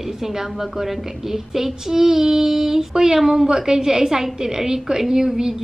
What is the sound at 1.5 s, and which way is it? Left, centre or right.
A woman's voice, centre.